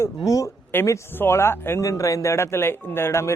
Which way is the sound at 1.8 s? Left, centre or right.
Left.